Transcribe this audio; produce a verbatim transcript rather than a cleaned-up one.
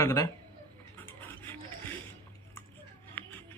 लग रहा है।